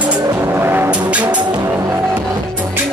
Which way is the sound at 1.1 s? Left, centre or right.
Centre.